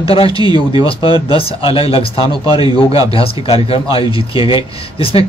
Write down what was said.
अंतर्राष्ट्रीय योग दिवस पर 10 अलग अलग स्थानों पर योग अभ्यास के कार्यक्रम आयोजित किए गए, जिसमें।